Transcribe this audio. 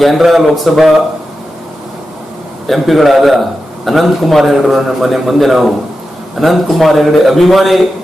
ಕೆನರಾ ಲೋಕಸಭಾ ಎಂಪಿಗಳಾದ ಅನಂತ್ ಕುಮಾರ್ ಹೆಗಡೆ ಮನೆ ಮುಂದೆ ನಾವು ಅನಂತ್ ಕುಮಾರ್ ಹೆಗಡೆ ಅಭಿಮಾನಿ.